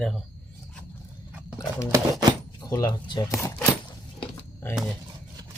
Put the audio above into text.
দেখো, কার্টুনটা খোলা হচ্ছে এখন। এই যে।